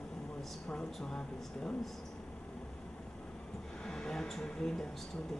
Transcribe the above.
He was proud to have his girls. And they had to read and study.